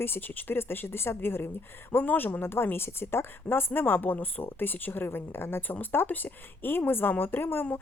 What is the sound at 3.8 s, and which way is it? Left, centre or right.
A woman's voice, left.